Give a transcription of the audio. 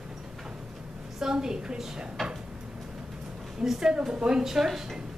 Sunday Christian. Instead of going church,